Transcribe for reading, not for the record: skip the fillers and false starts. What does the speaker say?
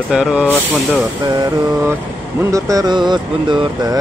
Terus, mundur terus, mundur terus, mundur.